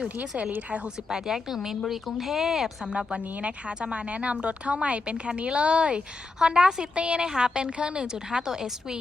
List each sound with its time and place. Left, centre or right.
1.1 s speech: centre
2.8 s a woman's voice: centre